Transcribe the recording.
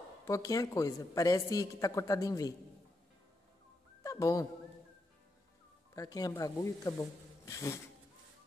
Pouquinha coisa. Parece que tá cortado em V. Tá bom. Pra quem é bagulho, tá bom.